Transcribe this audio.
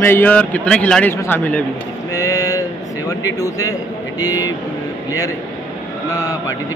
में ये और कितने खिलाड़ी इसमें शामिल है अभी? इसमें 72 से 80 प्लेयर अपना।